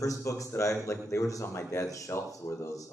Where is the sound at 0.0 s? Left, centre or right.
Left.